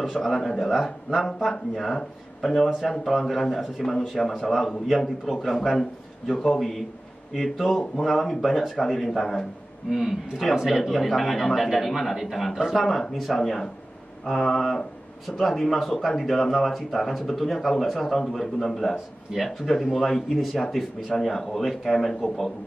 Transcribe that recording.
Persoalan adalah nampaknya penyelesaian pelanggaran hak asasi manusia masa lalu yang diprogramkan Jokowi itu mengalami banyak sekali rintangan. Itu yang kami amati. Dan dari mana rintangan tersebut? Pertama, misalnya setelah dimasukkan di dalam Nawacita, kan sebetulnya kalau nggak salah tahun 2016 sudah dimulai inisiatif misalnya oleh Kemenko.